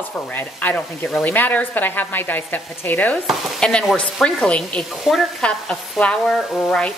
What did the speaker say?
For red. I don't think it really matters, but I have my diced up potatoes. And then we're sprinkling a 1/4 cup of flour right